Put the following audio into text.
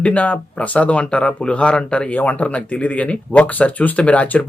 వండిన ప్రసాదం అంటారా, పులిహార అంటారా, ఏమంటారా నాకు తెలియదు కానీ ఒకసారి చూస్తే మీరు ఆశ్చర్యపోతారు.